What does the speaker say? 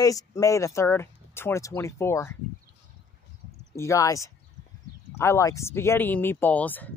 It's May the 3rd, 2024. You guys, I like spaghetti and meatballs.